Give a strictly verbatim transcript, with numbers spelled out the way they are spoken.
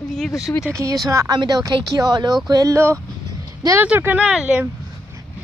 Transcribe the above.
Vi dico subito che io sono Amedeo Caichiolo, quello dell'altro canale.